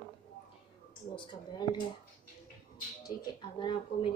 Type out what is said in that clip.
वो उसका बेल्ट है, ठीक है। अगर आपको मेरी।